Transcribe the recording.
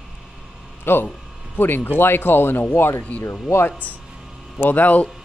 Oh, putting glycol in a water heater. What? Well, that'll